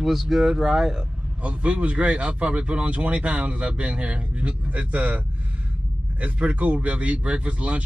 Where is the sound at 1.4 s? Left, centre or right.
Right.